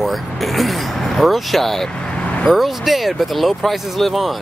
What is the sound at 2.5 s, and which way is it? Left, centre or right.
Speech, centre.